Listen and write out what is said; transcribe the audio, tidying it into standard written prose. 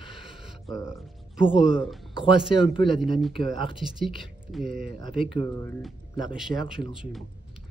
Pour croiser un peu la dynamique artistique et avec la recherche et l'enseignement.